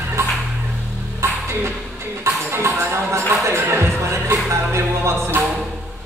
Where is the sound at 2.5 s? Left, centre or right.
Right.